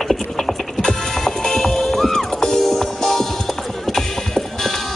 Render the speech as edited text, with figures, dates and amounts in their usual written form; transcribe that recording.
(no speech)